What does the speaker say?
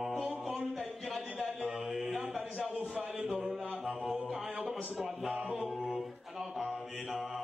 Ko kɔlu ta njagali la le. N'a barisa ko fale dɔrɔ la. Ko k'an ya ko masɔtɔ Alahu. Amina.